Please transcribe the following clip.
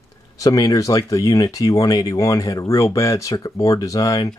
Some meters like the Unity 181 had a real bad circuit board design.